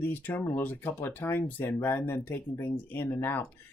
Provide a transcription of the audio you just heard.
These terminals a couple of times then, rather than taking things in and out.